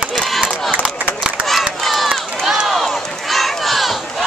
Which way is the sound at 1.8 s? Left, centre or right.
Centre.